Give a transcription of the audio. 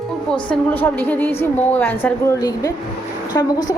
কোশ্চেনগুলো সব লিখে দিয়েছি, মৌ অ্যান্সারগুলো লিখবে, সব মুখস্থ।